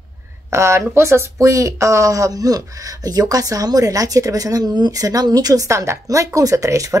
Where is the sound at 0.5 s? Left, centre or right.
Right.